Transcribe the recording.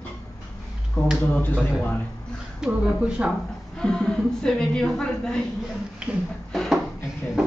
Como que todos los tíos son iguales. Lo que he escuchado. Se ve que iba a faltar. Es que.